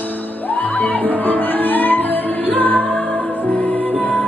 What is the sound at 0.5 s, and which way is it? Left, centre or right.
Music, left.